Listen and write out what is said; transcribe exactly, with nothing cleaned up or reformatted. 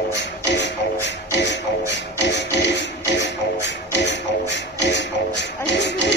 I think this is.